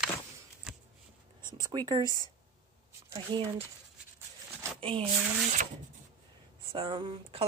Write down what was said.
Some squeakers, a hand, and some